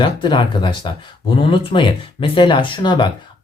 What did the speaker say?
Arkadaşlar. Bunu unutmayın. Mesela şuna bak.